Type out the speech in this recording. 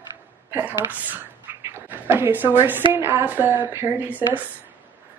Penthouse. Okay, so we're staying at the Paradisus.